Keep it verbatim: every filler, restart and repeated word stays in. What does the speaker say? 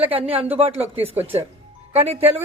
అన్ని అందుబాటులోకి తీసుకొచ్చారు. కానీ తెలుగు